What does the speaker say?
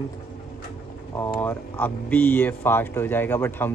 और अब भी ये फास्ट हो जाएगा, बट हम।